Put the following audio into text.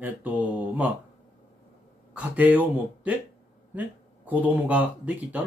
まあ、家庭を持って、ね、子供ができたら、